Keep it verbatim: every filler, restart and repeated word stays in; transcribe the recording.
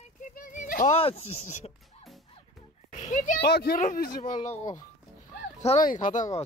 아, 진짜. 아, 괴롭히지 말라고. 사랑이 가다가.